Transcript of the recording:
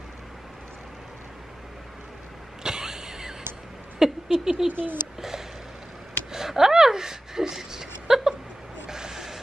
Ah!